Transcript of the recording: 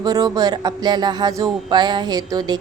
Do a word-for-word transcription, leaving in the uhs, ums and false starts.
बरोबर आपल्याला हा जो उपाय आहे तो देखील.